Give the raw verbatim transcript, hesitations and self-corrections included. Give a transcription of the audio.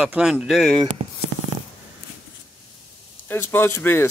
I plan to do, it's supposed to be a